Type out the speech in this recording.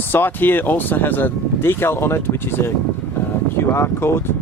Site here also has a decal on it, which is a QR code.